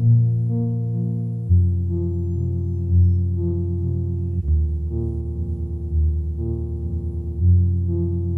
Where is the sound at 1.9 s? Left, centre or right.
Left.